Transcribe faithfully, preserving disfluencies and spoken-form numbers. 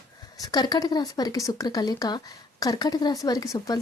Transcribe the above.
కర్కాటక రాశి వారికి శుక్ర కలయిక కర్కాటక రాశి వారికి శుభ.